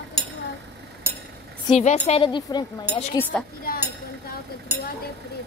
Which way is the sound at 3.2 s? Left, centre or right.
Centre.